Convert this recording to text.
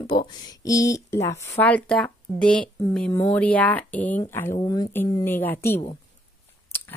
Y la falta de memoria en negativo.